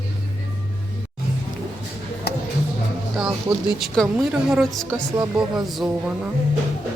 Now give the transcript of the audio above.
Так, водичка миргородська слабогазована.